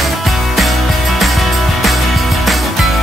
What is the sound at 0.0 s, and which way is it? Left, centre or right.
Music, centre.